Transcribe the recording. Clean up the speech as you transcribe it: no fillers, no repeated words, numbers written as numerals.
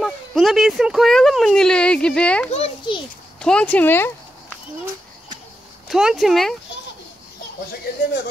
Buna bir isim koyalım mı Niloya gibi? Tonti. Tonti mi? Tonti mi? Başak elleme.